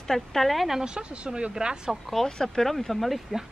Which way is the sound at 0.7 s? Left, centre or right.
Right.